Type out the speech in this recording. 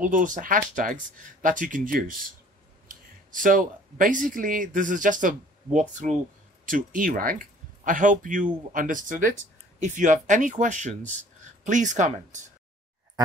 All those hashtags that you can use. So basically, this is just a walkthrough to eRank. I hope you understood it. If you have any questions, please comment.